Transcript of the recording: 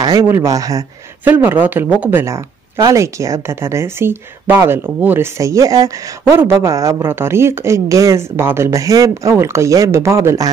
التعامل معها في المرات المقبلة. عليك أن تتناسي بعض الأمور السيئة، وربما عبر طريق إنجاز بعض المهام أو القيام ببعض الأعمال.